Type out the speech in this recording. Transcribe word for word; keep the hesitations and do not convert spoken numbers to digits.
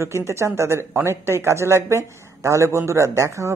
কিনতে চান তাদের অনেকটাই কাজে লাগবে। তাহলে বন্ধুরা দেখা হবে।